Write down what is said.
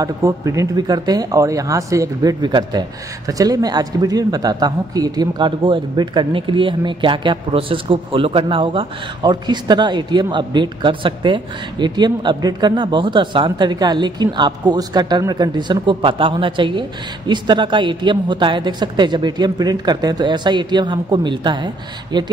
को प्रिंट भी करते हैं और यहाँ से एक्टिवेट भी करते हैं। तो चलिए मैं आज की वीडियो में बताता हूँ कि एटीएम कार्ड को एक्टिवेट करने के लिए हमें क्या क्या प्रोसेस को फॉलो करना होगा और किस तरह एटीएम अपडेट कर सकते हैं। एटीएम अपडेट करना बहुत आसान तरीका है, लेकिन आपको उसका term and condition को पता होना चाहिए। इस तरह का एटीएम होता है, देख सकते हैं जब एटीएम प्रिंट करते हैं तो ऐसा एटीएम हमको मिलता है।